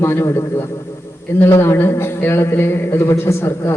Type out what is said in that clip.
തീരുമാനമെടുക്കുക എന്നുള്ളതാണ് കേരളത്തിലെ ഇടതുപക്ഷ സർക്കാർ.